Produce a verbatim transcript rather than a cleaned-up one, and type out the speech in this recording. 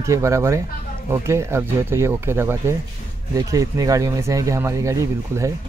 के बराबर है। ओके, अब जो है तो ये ओके दबाते हैं। देखिए इतनी गाड़ियों में से है कि हमारी गाड़ी बिल्कुल है।